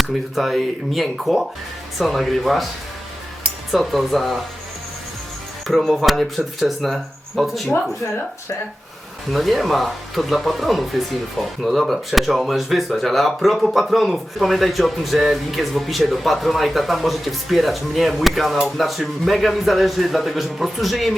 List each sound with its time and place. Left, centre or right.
0.0 s speech: centre
3.7 s speech: centre
5.6 s speech: centre
9.3 s speech: centre